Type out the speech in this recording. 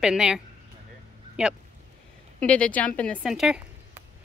In there. Right here? Yep. And do the jump in the center.